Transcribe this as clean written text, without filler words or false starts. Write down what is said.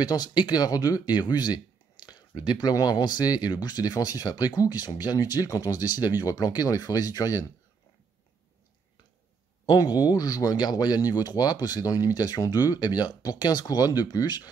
Compétences éclaireur 2 et rusé. Le déploiement avancé et le boost défensif après coup qui sont bien utiles quand on se décide à vivre planqué dans les forêts ituriennes. En gros, je joue un garde royal niveau 3 possédant une limitation 2, et bien pour 15 couronnes de plus,